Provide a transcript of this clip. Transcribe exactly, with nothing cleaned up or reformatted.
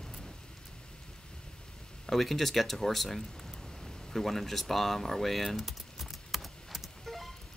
Oh, we can just get to horsing if we want to just bomb our way in.